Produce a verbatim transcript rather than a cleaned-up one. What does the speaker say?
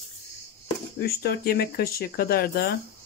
üç dört yemek kaşığı kadar da